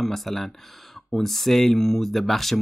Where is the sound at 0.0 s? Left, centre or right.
Centre.